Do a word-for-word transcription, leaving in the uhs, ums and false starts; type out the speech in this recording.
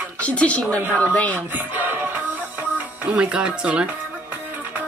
She's teaching them how to dance. Oh my god, Solar.